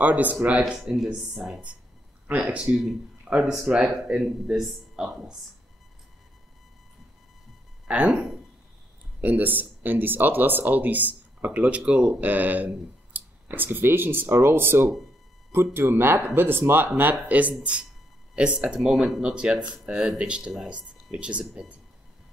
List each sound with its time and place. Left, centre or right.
0.0 s speech: centre
1.3 s speech: centre
7.9 s speech: centre